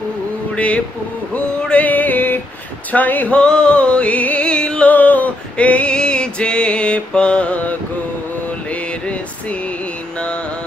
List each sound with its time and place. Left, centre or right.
1.6 s a sound: left
2.9 s speech: left
3.3 s music: centre
4.8 s male singing: left